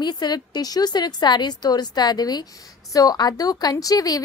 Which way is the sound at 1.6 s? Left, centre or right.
Left.